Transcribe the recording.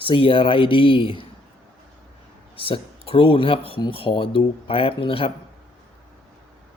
สีอะไรดี สักครู่นะครับ ผมขอดูแป๊บนึงนะครับ